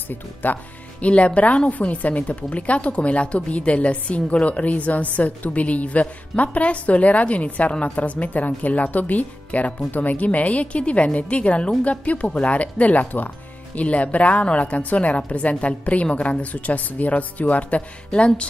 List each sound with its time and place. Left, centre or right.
0.1 s speech: left
1.0 s speech: left